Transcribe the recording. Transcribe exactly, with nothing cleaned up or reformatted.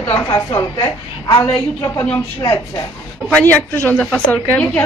Tą fasolkę, ale jutro po nią przylecę. Pani jak przyrządza fasolkę? Jak ja